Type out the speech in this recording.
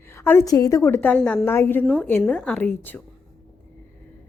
അത് ചെയ്തു കൊടുത്താൽ നന്നായിരുന്നു എന്ന് അറിയിച്ചു.